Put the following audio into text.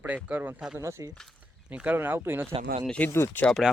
આપણે કરવાનું થતું નથી ને કરવાનું આવતું નથી આમાં, અને સીધું જ છે આપણે.